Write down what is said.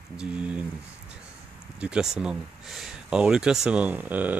Du classement. Alors le classement,